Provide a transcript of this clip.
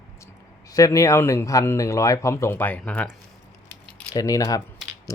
เซตนี้เอา1,100พร้อมส่งไปนะฮะ เซตนี้นะครับ